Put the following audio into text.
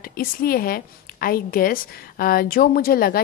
इसलिए है I guess, जो मुझे लगा।